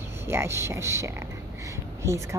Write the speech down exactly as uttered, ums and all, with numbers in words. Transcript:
Yeah, sure, sure. He's coming.